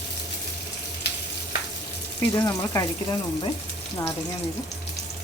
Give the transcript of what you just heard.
ഇത് നമ്മൾ കഴിക്കുന്നതിന് മുമ്പേ നാരങ്ങ നീര്.